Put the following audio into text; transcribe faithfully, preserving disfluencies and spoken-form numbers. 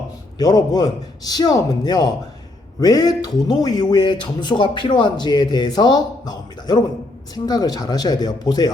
여러분, 시험은요, 왜 돈오 이후에 점수가 필요한지에 대해서 나옵니다. 여러분, 생각을 잘 하셔야 돼요. 보세요.